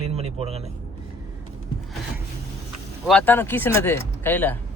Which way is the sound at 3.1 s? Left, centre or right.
Centre.